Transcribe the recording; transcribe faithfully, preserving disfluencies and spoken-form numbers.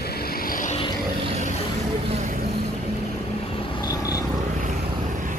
(no speech)